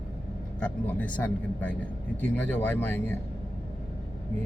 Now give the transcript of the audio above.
ตัดหนวดให้สั้นขึ้นไปเนี่ย จริงๆแล้วจะไว้มาอย่างเงี้ย นี่